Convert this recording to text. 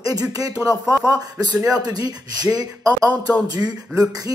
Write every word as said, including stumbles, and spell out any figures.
éduquer ton enfant. Le Seigneur te dit, j'ai entendu le cri.